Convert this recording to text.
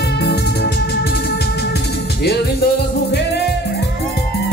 Y el lindo de las mujeres.